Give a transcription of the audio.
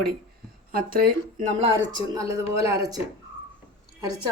അത്രയും നമ്മൾ അരച്ചു, നല്ലതുപോലെ അരച്ച്.